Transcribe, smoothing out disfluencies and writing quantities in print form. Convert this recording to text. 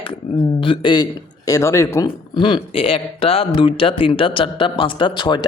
এই ধরো এরকম, একটা, দুইটা, তিনটা, চারটা, পাঁচটা, ছয়টা।